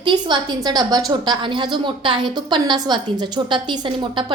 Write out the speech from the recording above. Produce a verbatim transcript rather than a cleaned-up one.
तीस वातींचा डब्बा छोटा आणि हा जो मोठा आहे तो पन्नास वातींचा, छोटा तीस आणि मोठा.